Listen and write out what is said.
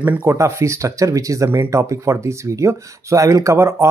Quota fee structure, which is the main topic for this video. So I will cover